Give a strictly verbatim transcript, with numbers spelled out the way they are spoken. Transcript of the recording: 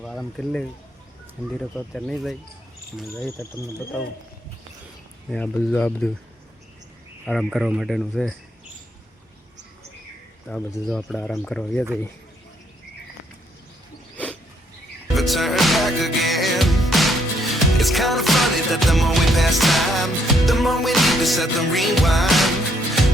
આરામ કરી લેવી. મંદિરે તો અત્યારે નહીં જાય, અમે જઈએ ત્યારે તમને બતાવું. એ આ બધું આ બધું આરામ કરવા માટેનું છે. તો આ બધું જો આપણે આરામ કરવા ગયા જઈએ. Turn back again. It's kind of funny that the more we pass time, the more we need to set the rewind.